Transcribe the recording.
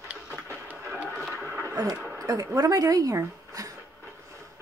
Okay, what am I doing here?